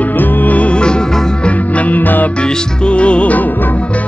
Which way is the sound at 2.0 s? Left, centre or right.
Left.